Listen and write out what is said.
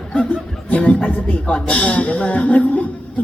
ยังไงตั้งสติก่อนเดี๋ยวมาเดี๋ยวมา ทำไมกู